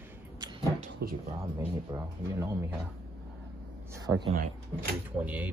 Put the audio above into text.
I told you, bro. I'm in it, bro. You know me, huh? It's fucking like 3:28.